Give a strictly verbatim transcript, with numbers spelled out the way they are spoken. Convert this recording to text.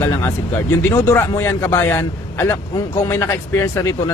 Ng acid guard. Yung dinudura mo yan, kabayan, alam kung, kung may naka-experience na rito na.